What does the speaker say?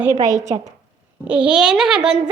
हे पाय याच्यात हे ना हा गंज.